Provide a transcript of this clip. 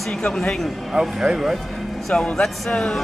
Copenhagen. Okay, right. So that's.